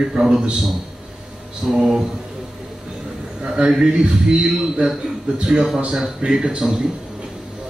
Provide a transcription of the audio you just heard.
Proud of this song. So I really feel that the three of us have created something.